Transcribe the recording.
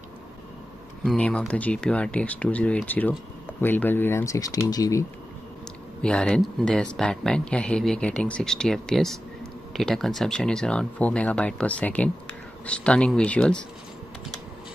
Name of the GPU RTX 2080, available VRAM 16 GB. We are in this Batman. Yeah, here we are getting 60 FPS. Data consumption is around 4 megabyte per second. Stunning visuals.